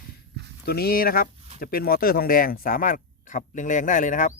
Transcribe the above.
ตัวนี้นะครับจะเป็นมอเตอร์ทองแดงสามารถขับแรงๆได้เลยนะครับ